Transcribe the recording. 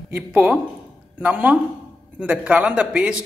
இப்போது நம்ம இந்த கலந்த பேஸ்ட்.